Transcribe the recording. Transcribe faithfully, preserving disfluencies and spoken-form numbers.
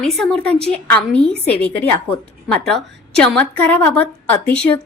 स्वामी समर्थांचे आम्ही सेवेकरी आहोत, मात्र चमत्काराबाबत अतिशयोक्ती.